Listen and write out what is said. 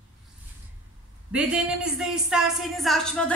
Bedenimizde isterseniz açmada.